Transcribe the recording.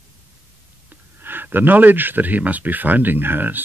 The knowledge that he must be finding her